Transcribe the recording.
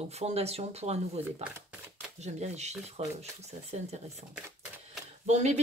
Donc, fondation pour un nouveau départ. J'aime bien les chiffres, je trouve ça assez intéressant. Bon, mes